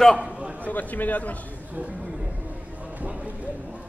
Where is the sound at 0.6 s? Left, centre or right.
Left.